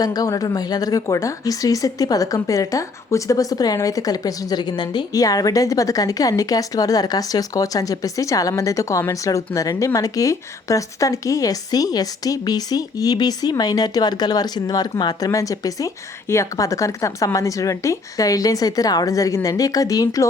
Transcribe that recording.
ఉన్నటువంటి మహిళలందరికీ కూడా ఈ స్త్రీశక్తి పథకం పేరిట ఉచిత బస్సు ప్రయాణం అయితే కల్పించడం జరిగిందండి. ఈ ఆడబిడ్డ నిధి పథకానికి అన్ని క్యాస్ట్ వారు దరఖాస్తు చేసుకోవచ్చు అని చెప్పేసి చాలా మంది అయితే కామెంట్స్లో అడుగుతున్నారండి. మనకి ప్రస్తుతానికి SC, ST, BC, EBC, minority వర్గాల వారికి చెందిన వారికి మాత్రమే అని చెప్పేసి ఈ యొక్క పథకానికి సంబంధించినటువంటి గైడ్ లైన్స్ అయితే రావడం జరిగిందండి. ఇక దీంట్లో